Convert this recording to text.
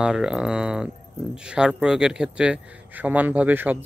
আর সার প্রয়োগের ক্ষেত্রে সমানভাবে সব।